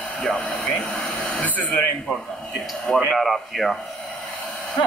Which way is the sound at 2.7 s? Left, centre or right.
Centre.